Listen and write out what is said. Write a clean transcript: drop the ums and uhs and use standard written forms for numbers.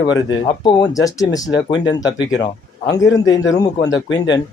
வருது. அப்பவும் just மிஸ்ல Quinton தப்பிக்கிறான். அங்கிருந்து இந்த ரூமுக்கு வந்த குயின்டன்